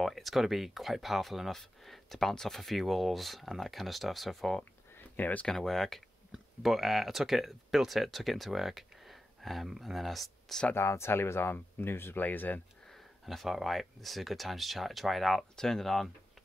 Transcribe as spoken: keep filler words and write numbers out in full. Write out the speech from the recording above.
It's got to be quite powerful enough to bounce off a few walls and that kind of stuff. So I thought, you know, it's gonna work. But uh, I took it, built it, took it into work, um, and then I sat down, telly was on, news was blazing, and I thought, right, this is a good time to try, try it out. Turned it on.